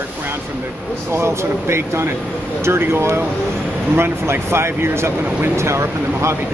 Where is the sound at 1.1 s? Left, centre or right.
Right.